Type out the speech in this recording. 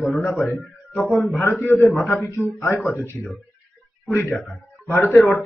গণনা করেন, তখন ভারতীয়দের মাথাপিছু আয় কত ছিল? 20 টাকা। ভারতের।